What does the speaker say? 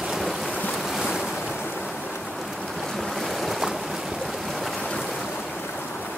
(no speech)